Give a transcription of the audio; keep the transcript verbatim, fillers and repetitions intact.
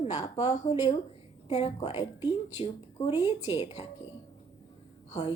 না পাওয়া হলেও তারা কয়েকদিন চুপ করে চেয়ে থাকে। হয়।